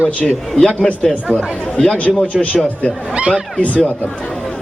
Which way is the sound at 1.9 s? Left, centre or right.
Left.